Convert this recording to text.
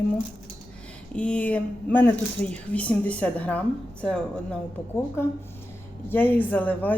І в мене тут їх 80 грам, це одна упаковка. Я їх заливаю.